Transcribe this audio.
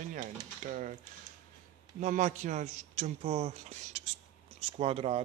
Niente, una macchina c'è un po' squadrata.